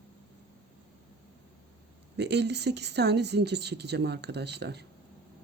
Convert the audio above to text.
Ve 58 tane zincir çekeceğim arkadaşlar.